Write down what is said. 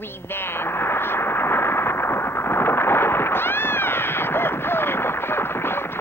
Revenge.